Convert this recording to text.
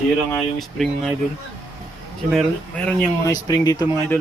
Sira nga yung spring mga idol. Kasi meron yung mga spring dito mga idol.